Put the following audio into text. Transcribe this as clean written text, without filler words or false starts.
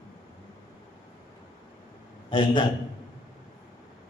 അതെന്താ?